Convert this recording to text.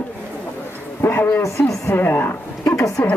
Waxa weeye siis inkastoo.